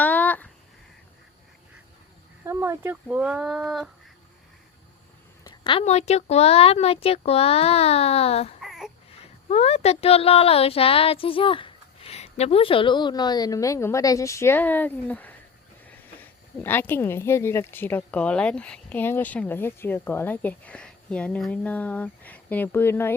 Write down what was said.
Ab mos cuag kuv, ab mos cuag kuv, ab mos cuag kuv. Ua, tus rua lo lawm sav tsis yog. Nyob pub saum lub ub no nws me nkawd muab dai siab siab li no. Ab Keej nkawd thiaj li los tsis los kov lawm, Keej thiab Nkauj See nkawd thiaj tsis los kov lawm ces yog nws no, nws pw no.